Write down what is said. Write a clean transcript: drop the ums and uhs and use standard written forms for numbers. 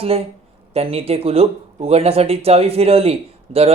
त्यांनी ते कुलूप उघडण्यासाठी चावी फिरवली. दरवाजा.